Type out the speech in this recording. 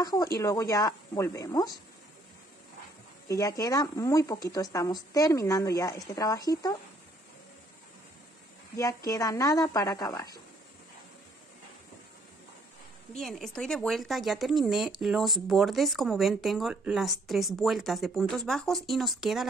Y luego ya volvemos, que ya queda muy poquito, estamos terminando ya este trabajito. Ya queda nada para acabar. Bien, estoy de vuelta, ya terminé los bordes. Como ven, tengo las tres vueltas de puntos bajos y nos queda la